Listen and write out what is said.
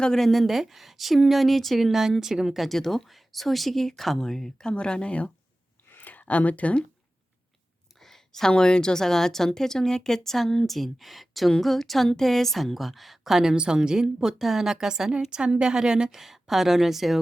생각을 했는데 10년이 지난 지금까지도 소식이 가물가물하네요. 아무튼 상월조사가 전태종의 개창진 중국 천태산과 관음성진 보타낙가산을 참배하려는 발언을 세우고.